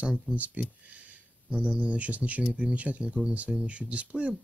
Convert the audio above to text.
Сам, в принципе, на данный момент сейчас ничем не примечателен, кроме своим еще дисплеем.